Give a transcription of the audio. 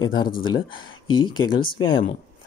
യഥാർത്ഥത്തിൽ ഈ കെഗൽസ് വ്യായാമം.